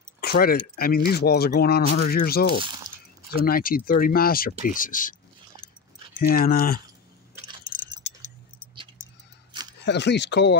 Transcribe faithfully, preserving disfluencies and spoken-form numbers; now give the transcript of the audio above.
Credit, I mean, these walls are going on a hundred years old. These are nineteen thirty masterpieces. And uh, at least Co-op.